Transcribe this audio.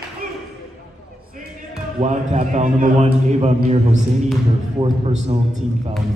Wildcat foul number 1, Ava Mir Hosseini, her fourth personal, team foul.